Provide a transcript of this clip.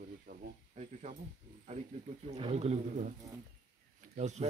Le charbon. Avec le charbon? Avec les clôtures. Avec le.